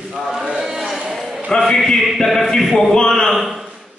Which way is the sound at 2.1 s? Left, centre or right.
Centre.